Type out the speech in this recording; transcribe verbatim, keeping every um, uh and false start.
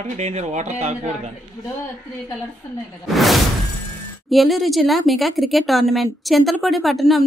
Danger, water తాగకూడదు. ఇప్పుడు three colours ఉన్నాయి కదా. ఏలూరు జిల్లా mega cricket tournament Chintalapudi పట్టణం.